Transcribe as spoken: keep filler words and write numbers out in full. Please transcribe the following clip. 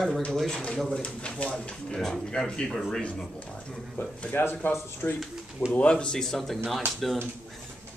A regulation that nobody can comply with. Yeah, you gotta keep it reasonable. But the guys across the street would love to see something nice done.